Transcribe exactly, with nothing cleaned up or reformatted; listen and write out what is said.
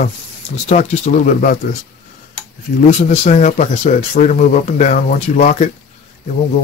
Let's talk just a little bit about this. If you loosen this thing up, like I said, it's free to move up and down. Once you lock it, it won't go.